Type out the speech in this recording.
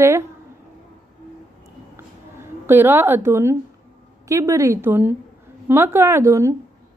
क़िराअतुन, किबरीतुन, मकअदुन।